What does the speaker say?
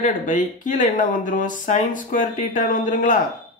By கீழே என்ன வந்துடும்? Sine square டீட்டான்னு வந்துருங்களா?